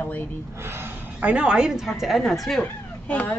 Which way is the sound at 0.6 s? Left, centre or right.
Right.